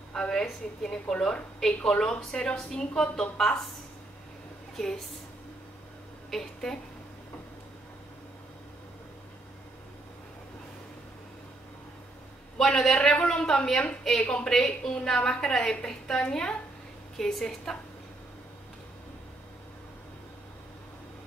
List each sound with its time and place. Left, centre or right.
0.1 s a woman's voice: centre
1.7 s a woman's voice: left
6.3 s a woman's voice: centre
12.5 s a woman's voice: centre
17.2 s a woman's voice: centre